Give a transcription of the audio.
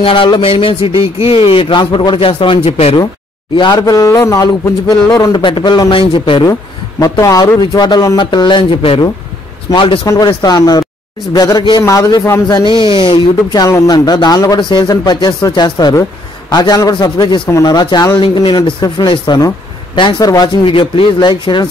తెలంగాణలో main main సిటీకి transport కూడా చేస్తామని చెప్పారు. ఈ 6 పిల్లల్లో 4 పుంజు పిల్లలు, 2 పెట్ట పిల్లలు ఉన్నాయని చెప్పారు. మొత్తం 6 రిచ్ వాటర్లో ఉన్న పిల్లలే అని చెప్పారు. స్మాల్ డిస్కౌంట్ కూడా ఇస్తా అన్నారు. బ్రదర్కి మాధవి ఫార్మ్స్ అని యూట్యూబ్ ఛానల్ ఉందంట, దానిలో కూడా sales and purchase చేస్తారు. ఆ ఛానల్ కూడా సబ్స్క్రైబ్ చేసుకోమన్నారు. ఆ ఛానల్ లింక్ నేను డిస్క్రిప్షన్లో ఇస్తాను. Thanks for watching video. Please like, share and.